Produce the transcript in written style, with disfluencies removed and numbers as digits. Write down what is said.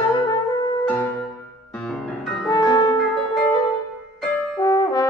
(no speech)